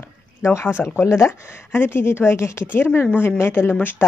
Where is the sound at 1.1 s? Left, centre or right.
Left.